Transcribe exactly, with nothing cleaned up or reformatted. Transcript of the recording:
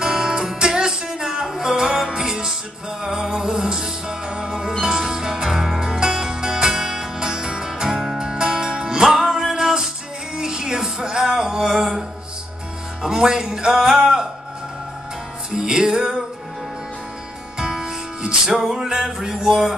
From this and I hope you suppose. Tomorrow I'll stay here for hours. I'm waiting up for you. You told everyone.